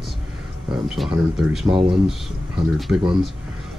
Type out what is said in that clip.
So 130 small ones, 100 big ones.